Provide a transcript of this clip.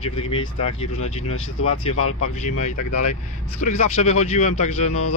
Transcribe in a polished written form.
Dziwnych miejscach i różne dziwne sytuacje w Alpach w zimę i tak dalej, z których zawsze wychodziłem, także no.